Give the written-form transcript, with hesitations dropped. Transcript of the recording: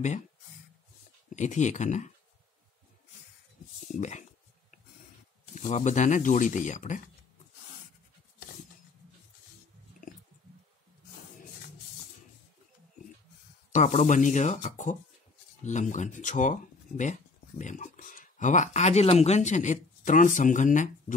2, અહીંથી 1 અને 2. હવે આ બધાને જોડી દઈએ આપણે. તો આપણો બની ગયો આખો લંબઘન 6 2 2માં. હવે આ જે લંબઘન છે ને એ ત્રણ સમઘનને